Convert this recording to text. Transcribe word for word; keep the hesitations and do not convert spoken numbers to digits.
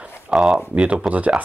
A je to v podstate.